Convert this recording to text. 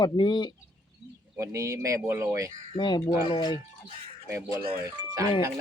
วดนี้ วันนี้แม่บัวลอย แม่บัวลอย แม่บัวลอยศาลข้าง